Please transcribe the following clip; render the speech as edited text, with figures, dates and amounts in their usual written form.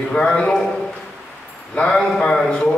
Rahno, lahng pahn